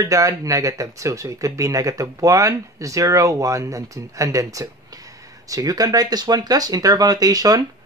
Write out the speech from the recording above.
Than negative 2. So it could be negative 1, 0, 1, and then 2. So you can write this one, class, interval notation.